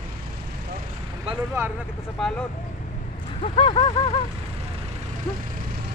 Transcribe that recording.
Ang balon mo, ari na kita sa balon.